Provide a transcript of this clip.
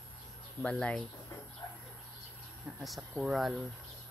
Balay. Naa sa kural.